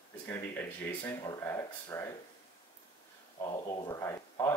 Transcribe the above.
Is going to be adjacent, or x, right? All over hypotenuse.